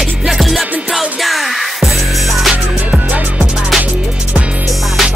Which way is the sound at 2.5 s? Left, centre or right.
Right.